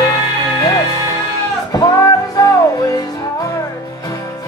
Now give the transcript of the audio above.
We miss. This part is always hard.